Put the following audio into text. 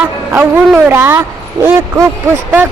అవునురా, నీకు పుస్తకం.